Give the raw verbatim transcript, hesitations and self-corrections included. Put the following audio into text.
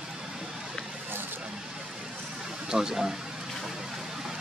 អូឆ្អឹង។